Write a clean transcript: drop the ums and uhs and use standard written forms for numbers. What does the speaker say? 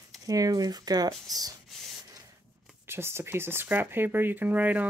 Here we've got just a piece of scrap paper you can write on.